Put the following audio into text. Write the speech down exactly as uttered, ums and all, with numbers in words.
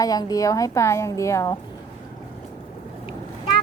อย่างเดียวให้ปลาอย่างเดียว